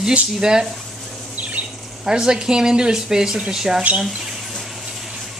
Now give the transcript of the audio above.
Did you see that? I just like came into his face with the shotgun.